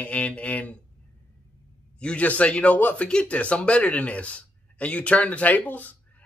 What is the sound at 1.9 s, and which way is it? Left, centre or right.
Speech, left.